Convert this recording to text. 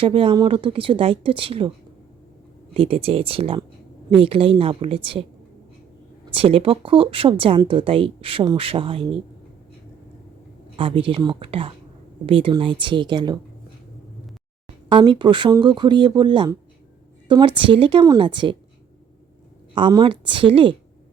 হিসাবে আমারও তো কিছু দায়িত্ব ছিল, দিতে চেয়েছিলাম। মেঘলাই না বলেছে। ছেলেপক্ষ সব জানতো, তাই সমস্যা হয়নি। আবিরের মুখটা বেদনায় ছেয়ে গেল। আমি প্রসঙ্গ ঘুরিয়ে বললাম, তোমার ছেলে কেমন আছে? আমার ছেলে?